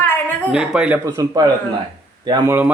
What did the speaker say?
मी पहिल्यापासून पाळत नाही, त्यामुळं.